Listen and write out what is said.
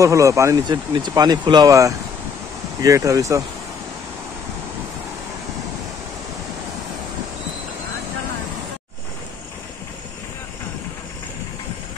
Overflow है पानी, नीचे नीचे पानी खुला हुआ है, गेट अभी सब।